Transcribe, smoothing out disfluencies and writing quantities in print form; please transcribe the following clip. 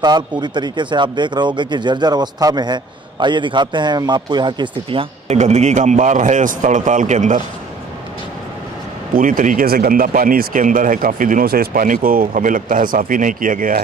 ताल पूरी तरीके से आप देख रहे होंगे कि जर्जर अवस्था में है। आइए दिखाते हैं हम आपको यहाँ की स्थितियाँ। गंदगी का अंबार है इस तड़ताल के अंदर, पूरी तरीके से गंदा पानी इसके अंदर है। काफ़ी दिनों से इस पानी को हमें लगता है साफ़ ही नहीं किया गया है।